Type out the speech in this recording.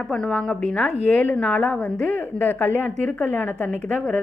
பண்ணுவாங்க அப்படின்னா 7 நாளாக வந்து இந்த திருக்கல்யாணத்தன்னைக்கு தான் விரதம்.